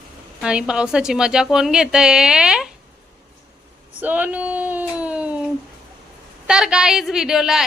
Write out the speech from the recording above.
आणि पावसाची मजा कोण घेतय? सोनू. तर गाईज, व्हिडिओला.